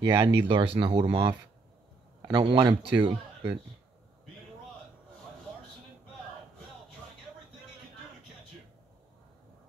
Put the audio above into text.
Yeah, I need Larson to hold him off. I don't want him to, but...